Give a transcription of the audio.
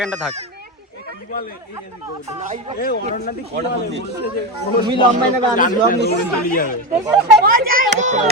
থাক। তুমি লম্বাই নেবে, আমি ব্লগ নিচ্ছি।